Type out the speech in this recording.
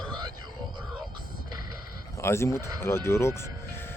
Азімут, Радіо Рокс.